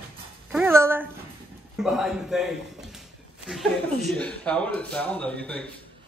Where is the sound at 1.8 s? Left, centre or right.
Centre.